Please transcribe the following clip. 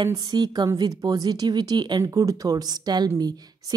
Can she come with positivity and good thoughts? Tell me.